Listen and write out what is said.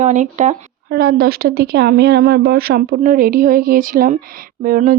অনেকটা। রাত 10টার দিকে আমি আর আমার বর সম্পূর্ণ রেডি হয়ে গিয়েছিলাম বেরোনোর।